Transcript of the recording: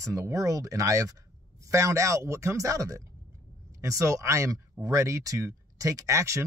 In the world, and I have found out what comes out of it. And so I am ready to take action.